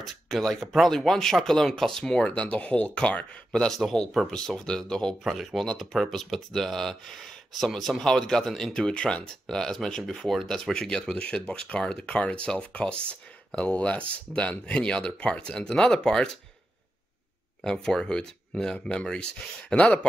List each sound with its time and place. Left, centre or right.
0.0 s speech: centre
2.2 s speech: left
3.5 s speech: centre
5.2 s speech: centre
17.6 s speech: centre